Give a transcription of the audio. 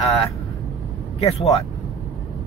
Guess what?